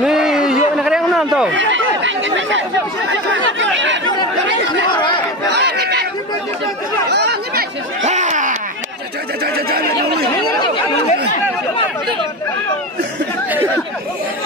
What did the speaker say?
Ni, yoh na kariang nam to.